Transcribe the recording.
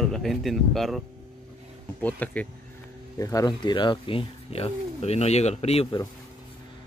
La gente en los carros, compotas que dejaron tirado aquí. Ya todavía no llega el frío, pero.